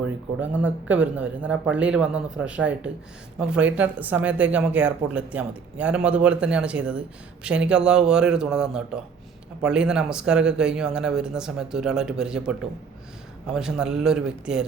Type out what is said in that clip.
കോഴിക്കോട് അങ്ങനെയൊക്കെ വരുന്നവർ. എന്നാൽ ആ പള്ളിയിൽ വന്നൊന്ന് ഫ്രഷായിട്ട് നമുക്ക് ഫ്ലൈറ്റിന് സമയത്തേക്ക് നമുക്ക് എയർപോർട്ടിൽ എത്തിയാൽ മതി. ഞാനും അതുപോലെ തന്നെയാണ് ചെയ്തത്. പക്ഷേ എനിക്ക് അള്ളാഹു വേറെ ഒരു തുണ തന്നു കേട്ടോ. ആ പള്ളിയിൽ നിന്ന് നമസ്കാരമൊക്കെ കഴിഞ്ഞു. അങ്ങനെ വരുന്ന സമയത്ത് ഒരാളായിട്ട് പരിചയപ്പെട്ടു. ആ മനുഷ്യൻ നല്ലൊരു വ്യക്തിയായിരുന്നു.